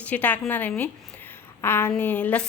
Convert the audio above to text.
टाकणार आहे मी आणि.